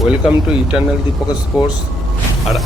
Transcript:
Welcome to Eternal Dipak Sports. R.